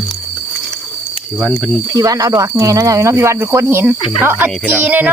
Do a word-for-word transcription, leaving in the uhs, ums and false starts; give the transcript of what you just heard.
พี่วันเป็น พี่วันเอาดอกไงเนาะจ้ะเนาะพี่วันเป็นคนเห็น เป็น เอาเอาจีเนาะ